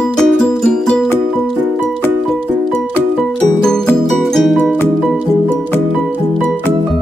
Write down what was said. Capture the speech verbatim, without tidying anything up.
(no speech)